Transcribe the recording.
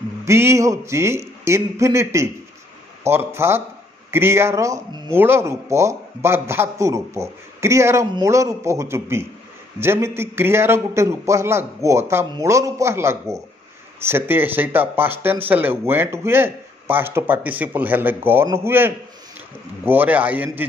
ବି ହେଉଛି ଇନଫିନିଟିଭ୍, ଅର୍ଥାତ୍ କ୍ରିୟାର ମୂଳ ରୂପ ବା ଧାତୁ ରୂପ। କ୍ରିୟାର ମୂଳ ରୂପ ହେଉଛି ବି। ଯେମିତି କ୍ରିୟାର ଗୋଟେ ରୂପ ହେଲା ଗୋ, ତା ମୂଳ ରୂପ ହେଲା ଗୋ। ସେଇଟା ପାଷ୍ଟ ଟେନ୍ସ ହେଲେ ୱେଣ୍ଟ ହୁଏ, ପାଷ୍ଟ ପାର୍ଟିସିପଲ୍ ହେଲେ ଗନ୍ ହୁଏ, ଗୋରେ ING।